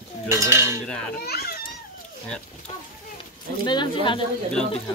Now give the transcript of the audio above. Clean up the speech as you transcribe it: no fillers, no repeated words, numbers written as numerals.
जोरबडा मन्दिर आएर यहाँ बेलौती।